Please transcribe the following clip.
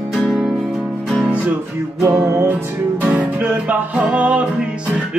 So if you want to learn my heart, please.